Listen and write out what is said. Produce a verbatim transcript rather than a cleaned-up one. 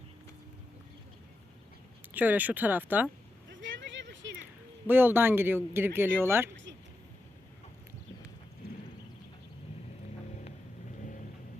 Şöyle şu tarafta. Bu yoldan gidiyor, gidip geliyorlar.